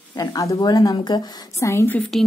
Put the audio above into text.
അതുപോലെ നമുക്ക് സൈൻ 15.